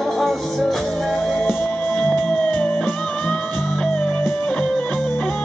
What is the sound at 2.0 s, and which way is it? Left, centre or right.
Music, centre.